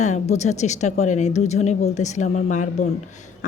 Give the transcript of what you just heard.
বোঝার চেষ্টা করে নাই, দুজনে বলতেছিল আমার মার বোন।